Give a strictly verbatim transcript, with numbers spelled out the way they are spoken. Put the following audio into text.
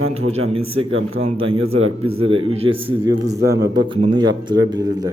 Hocam Instagram kanalından yazarak bizlere ücretsiz yıldızname bakımını yaptırabilirler.